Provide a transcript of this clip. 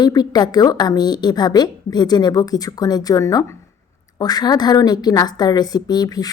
এই পিঠটাকেও আমি এভাবে ভেজে নেব কিছুক্ষণের জন্য। অসাধারণ একটি নাস্তার রেসিপি।